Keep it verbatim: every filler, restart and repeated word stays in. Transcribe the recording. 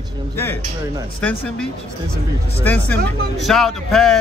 Yeah. Very nice. Stinson Beach? Stinson Beach. Stinson Beach. Shout out to Pat.